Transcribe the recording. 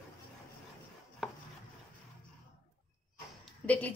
देख लीजिए।